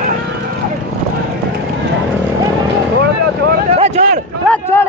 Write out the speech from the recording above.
छोड़ दो, छोड़ दो, छोड़।